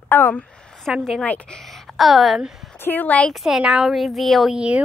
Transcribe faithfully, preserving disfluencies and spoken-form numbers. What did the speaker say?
Um, something like, um, two likes and I'll reveal you.